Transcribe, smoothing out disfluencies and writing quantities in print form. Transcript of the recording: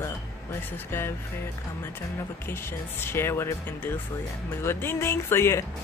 Like, subscribe, share, comment, turn notifications, share whatever you can do. So yeah, I'm gonna go ding ding. So yeah.